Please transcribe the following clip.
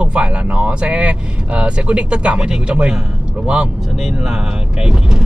Không phải là nó sẽ quyết định tất cả mọi thứ cho mình, đúng không? Cho nên là cái kỹ